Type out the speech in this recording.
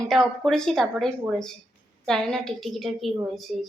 ফ্যানটা অফ করেছি, তারপরেই পড়েছে। জানি না টিকটিকিটার কি হয়েছে।